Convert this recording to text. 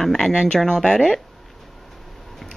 And then journal about it.